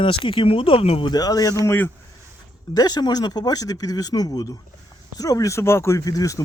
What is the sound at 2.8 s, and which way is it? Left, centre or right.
Speech, left.